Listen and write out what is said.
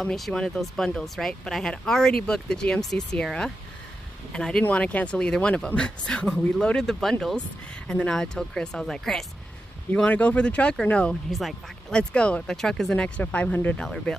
Me she wanted those bundles, right? But I had already booked the GMC Sierra and I didn't want to cancel either one of them. So we loaded the bundles, and then I told Chris, I was like, Chris, you want to go for the truck or no? And he's like, fuck it, let's go. The truck is an extra $500 bill.